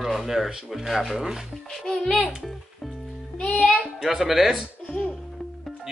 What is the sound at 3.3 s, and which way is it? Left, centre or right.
Music, left.